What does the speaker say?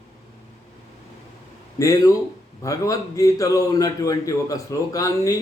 నేను భగవద్గీతలో ఉన్నటువంటి ఒక శ్లోకాన్ని.